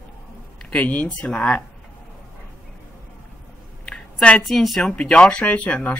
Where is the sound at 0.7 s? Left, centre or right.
Left.